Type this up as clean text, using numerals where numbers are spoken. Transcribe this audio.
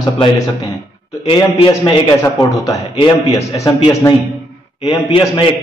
Supply ले सकते हैं। तो AMPS में एक ऐसा पोर्ट होता है, AMPS, SMPS नहीं, AMPS में एक।